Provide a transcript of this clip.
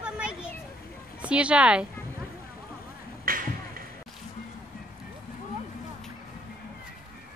Помогите. Съезжай.